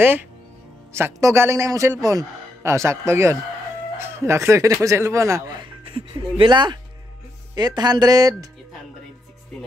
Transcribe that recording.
Eh, sakto galing na imong cellphone. Ah, sakto gyud. Sakto gyud imong cellphone ah. Bila? 800 869.